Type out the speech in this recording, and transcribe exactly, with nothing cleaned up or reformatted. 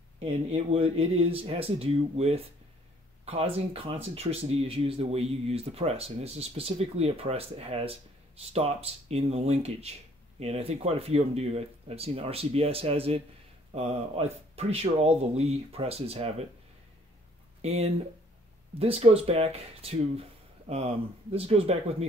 And it was it is has to do with causing concentricity issues the way you use the press. And this is specifically a press that has stops in the linkage. And I think quite a few of them do. I, I've seen the R C B S has it. Uh, I'm pretty sure all the Lee presses have it. And this goes back to, um, this goes back with me.